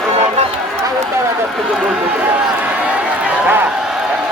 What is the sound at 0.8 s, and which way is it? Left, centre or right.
Run, right.